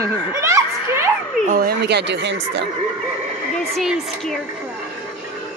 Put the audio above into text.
That scared me. Oh, and we gotta do him still. This is Scarecrow.